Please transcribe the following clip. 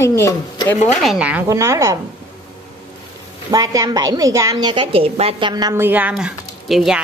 Nghìn. Cây búa này nặng của nó là 370g nha các chị, 350g nè. Chiều dài.